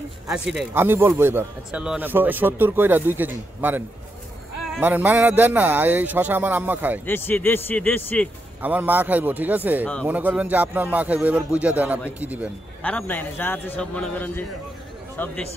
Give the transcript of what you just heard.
80 টাকা। আমি বলবো এবার। আচ্ছা লোন। 70 কইরা 2 কেজি মারেন, মারেন, মারেন না, দেন না। এই শশা আমার আম্মা খায়। দেশি দেশি দেশি। আমার মা খাইবো, ঠিক আছে? মনে করবেন যে আপনার মা খাইবো। এবার বুঝা দেন আপনি কি দিবেন। খারাপ নাই, যা আছে সব মনে করেন যে সব দেশি।